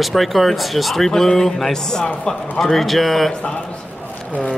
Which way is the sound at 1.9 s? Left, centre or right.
Centre.